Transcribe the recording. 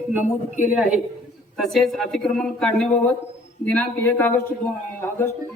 नमूद केले आहे. तसेच अतिक्रमण काढण्याबाबत दिनांक 1 ऑगस्ट.